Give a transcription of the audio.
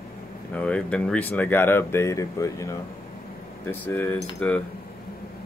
You know, it then recently got updated, but you know, this is the